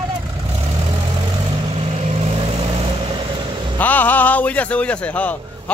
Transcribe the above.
हाँ हाँ हाँ, वही जैसे, हाँ।